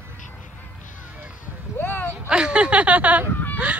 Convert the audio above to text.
Whoa.